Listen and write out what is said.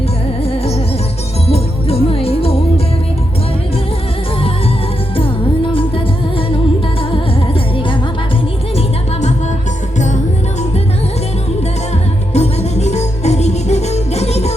ஒற்றுமை ஓங்கவே வருக. தானம் ததானும் ததா சரிகம பதனி சனி தப மப தானம் ததாகனும் ததா மபதனி தரிகிதம்.